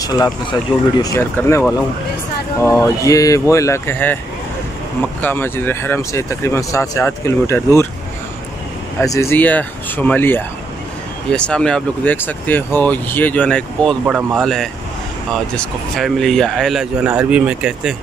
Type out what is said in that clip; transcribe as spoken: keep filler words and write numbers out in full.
आपके साथ जो वीडियो शेयर करने वाला हूँ और ये वो इलाका है मक्का मस्जिद हरम से तकरीबन सात से आठ किलोमीटर दूर अज़ीज़िया शुमालिया। ये सामने आप लोग देख सकते हो, ये जो है ना एक बहुत बड़ा माल है जिसको फैमिली या आयला जो है ना अरबी में कहते हैं।